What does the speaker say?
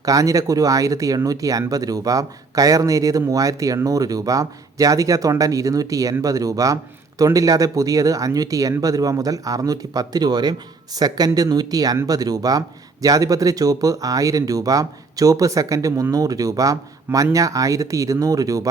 കാഞ്ഞിരക്കുരു 1850 രൂപ, കയർ നേരിയത് 3800 രൂപ, ജാതിക്ക തൊണ്ടൻ 280 രൂപ, തൊണ്ടില്ലാതെ പുതിയത് 580 രൂപ മുതൽ 610 രൂപ വരെ, സെക്കൻഡ് 150 രൂപ, ജാതിപത്രി ചുവപ്പ് 1000 രൂപ, ചുവപ്പ് സെക്കൻഡ് 300 രൂപ, മഞ്ഞ 1200 രൂപ.